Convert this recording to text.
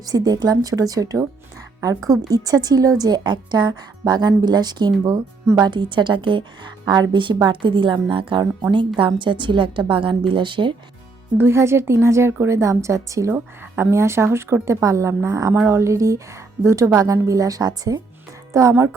দেখলাম ছোট ছোট, আর খুব ইচ্ছা ছিল যে একটা বাগান বিলাস কিনবো, বাট ইচ্ছাটাকে আর বেশি বাড়তে দিলাম না, কারণ অনেক দাম চাচ্ছিল একটা বাগান বিলাসের, 2000-3000 করে দাম চাচ্ছিল। আমি আর সাহস করতে পারলাম না, আমার অলরেডি দুটো বাগান বিলাস আছে। তো আমার।